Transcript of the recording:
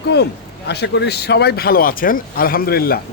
আশা করি সবাই ভালো আছেন। আলহামদুলিল্লাহ।